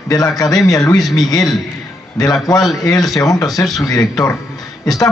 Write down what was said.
De la Academia Luis Miguel, de la cual él se honra ser su director. Está.